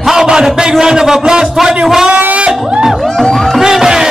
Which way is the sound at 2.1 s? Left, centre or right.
Right.